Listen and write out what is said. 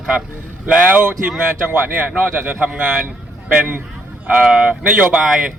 ครับแล้วทีมงานจังหวัดเนี่ยนอกจากจะทำงานเป็น นโยบาย